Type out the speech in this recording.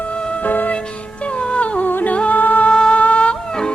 เจ้าดอก